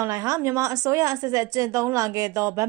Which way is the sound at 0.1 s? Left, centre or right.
Right.